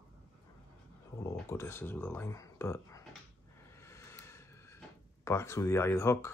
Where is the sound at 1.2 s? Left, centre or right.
Centre.